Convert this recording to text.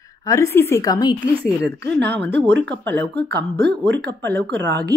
அரிசி சேர்க்காம இட்லி செய்கிறதுக்கு நான் வந்து 1 கப் அளவுக்கு கம்பு, 1 கப் அளவுக்கு ராகி,